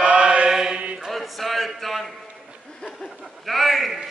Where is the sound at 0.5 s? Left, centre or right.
Centre.